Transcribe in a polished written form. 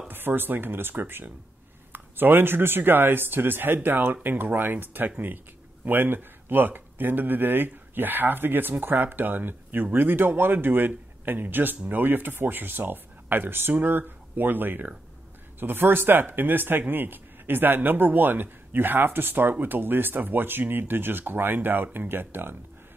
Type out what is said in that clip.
The first link in the description. So I want to introduce you guys to this head down and grind technique. When, look, at the end of the day, you have to get some crap done. You really don't want to do it, and you just know you have to force yourself, either sooner or later. So the first step in this technique is that number one, you have to start with a list of what you need to just grind out and get done.